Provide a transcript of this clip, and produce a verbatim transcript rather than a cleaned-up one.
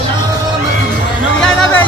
এদিকে আয় না বে।